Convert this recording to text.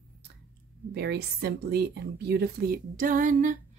Very simply and beautifully done.